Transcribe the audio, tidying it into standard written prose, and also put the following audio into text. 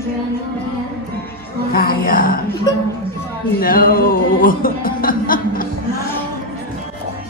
Kaya. No.